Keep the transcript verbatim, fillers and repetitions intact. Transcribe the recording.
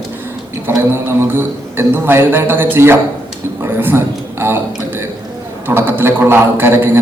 ഈ പറയുന്നത് നമുക്ക് എന്തും വൈൽഡായിട്ടൊക്കെ ചെയ്യാം. ഈ പറയുന്ന ആ മറ്റേ തുടക്കത്തിലൊക്കെ ഉള്ള ആൾക്കാരൊക്കെ ഇങ്ങനെ.